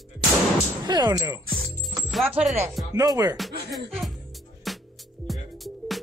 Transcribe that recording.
Hell no. Where I put it at? Nowhere.